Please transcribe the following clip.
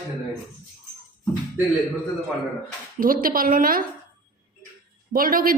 দেখলে ধরতে তো পারবে না। ধরতে পারলো না বলটা ওকে।